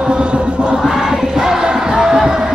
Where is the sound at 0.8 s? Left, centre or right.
Centre.